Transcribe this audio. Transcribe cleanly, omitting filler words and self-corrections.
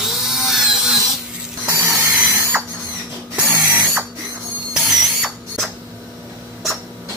(no speech)